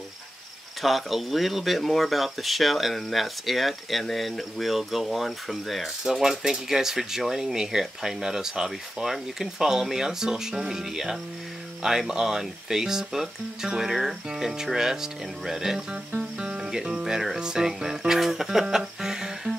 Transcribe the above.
Talk a little bit more about the show, and then that's it, and then we'll go on from there. So I want to thank you guys for joining me here at Pine Meadows Hobby Farm. You can follow me on social media. I'm on Facebook, Twitter, Pinterest, and Reddit. I'm getting better at saying that.